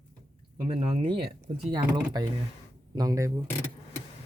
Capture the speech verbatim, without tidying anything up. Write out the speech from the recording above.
มันเป็นหนองนี้อะคนที่ย่างลงไปเนี่ยหนองใดบุ